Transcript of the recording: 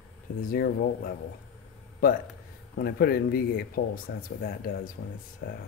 To the 0 volt level. But when I put it in VGate pulse, that's what that does when it's